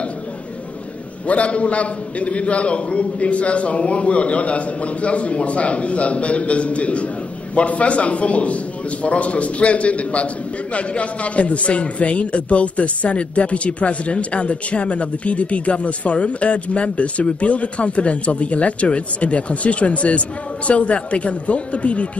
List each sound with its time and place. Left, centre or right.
1.2 s a man's voice: left